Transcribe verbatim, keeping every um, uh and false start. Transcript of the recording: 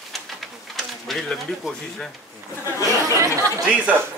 बड़ी लंबी कोशिश है। जी सर।